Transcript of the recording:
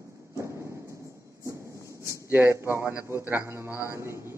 जय पवन पुत्र हनुमान।